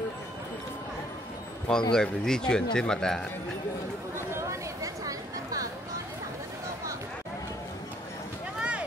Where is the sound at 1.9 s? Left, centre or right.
Centre.